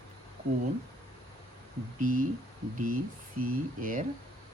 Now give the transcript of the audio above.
কোণ BDC এর।